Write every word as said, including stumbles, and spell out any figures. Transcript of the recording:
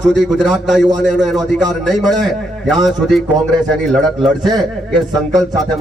સુધી ગુજરાતના યુવાને એનો એનો અધિકાર નહીં મળે ત્યાં સુધી કોંગ્રેસ એની લડત લડશે, એ સંકલ્પ સાથે.